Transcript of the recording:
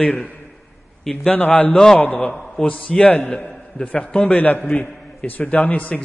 Il donnera l'ordre au ciel de faire tomber la pluie et ce dernier.